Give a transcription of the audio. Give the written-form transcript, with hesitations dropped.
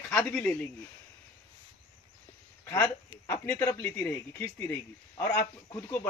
खाद भी ले लेंगी, खाद अपनी तरफ लेती रहेगी, खींचती रहेगी और आप खुद को।